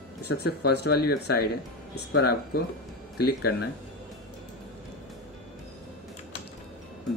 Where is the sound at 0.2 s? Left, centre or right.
Left.